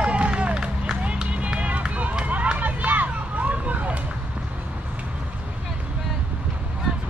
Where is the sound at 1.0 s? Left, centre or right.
Right.